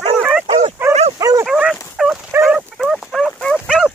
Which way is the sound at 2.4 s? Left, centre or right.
Centre.